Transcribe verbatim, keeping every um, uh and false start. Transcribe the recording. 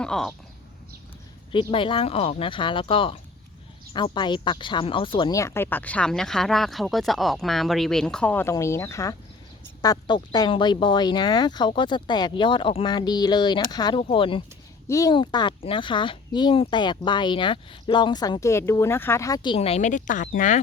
ออก ริดใบล่างออกนะคะ แล้วก็ เอาไปปักชำเอาสวนเนี่ยไปปักชำนะคะ รากเขาก็จะออกมาบริเวณข้อตรงนี้นะคะ ตัดตกแต่งบ่อยๆนะเขาก็จะแตกยอดออกมาดีเลยนะคะ ทุกคนยิ่งตัดนะคะ ยิ่งแตกใบนะ ลองสังเกตดูนะคะ ถ้ากิ่งไหนไม่ได้ตัดนะ